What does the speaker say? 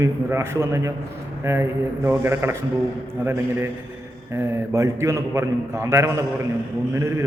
Rash വന്നു കഴിഞ്ഞാൽ ലോകയുടെ collection പോകും. അതല്ലെങ്കിൽ ബൾട്ടി വന്നപ്പോൾ പറഞ്ഞു, കാന്താര വന്നപ്പോൾ പറഞ്ഞു, ഒന്നിനൊരു.